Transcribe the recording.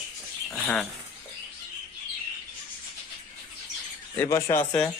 হ্যাঁ, এই পাশে আছে।